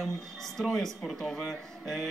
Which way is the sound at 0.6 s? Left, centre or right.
Centre.